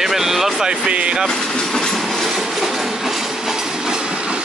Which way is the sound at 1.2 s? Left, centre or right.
Centre.